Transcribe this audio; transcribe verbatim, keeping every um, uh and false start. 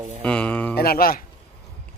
อืม ไอ้นั่นป่ะ